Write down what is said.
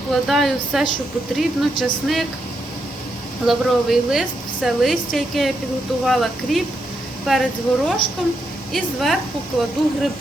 Вкладаю все, що потрібно: часник, лавровий лист, все листя, яке я підготувала, кріп, перець горошком і зверху кладу гриби.